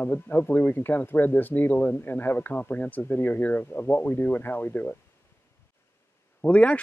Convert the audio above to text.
But hopefully we can kind of thread this needle and have a comprehensive video here of what we do and how we do it. Well, the